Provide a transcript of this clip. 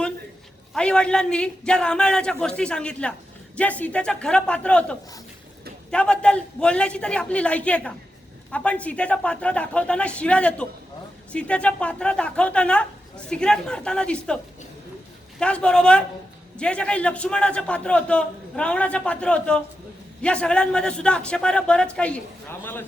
आई वडिलांनी ज्या रामायणाच्या गोष्टी सांगितल्या, ज्या सीतेचं खरं पात्र होतं, त्याबद्दल बोलण्याची तरी आपली लायकी आहे का? आपण सीतेचं पात्र दाखवताना शिव्या देतो, सीतेचं पात्र दाखवताना सिगरेट मारताना दिसतं. त्याचबरोबर जे जे काही लक्ष्मणाचं पात्र होतं, रावणाचं पात्र होतं, या सगळ्यांमध्ये सुद्धा आक्षेपार्ह बरंच काही आहे.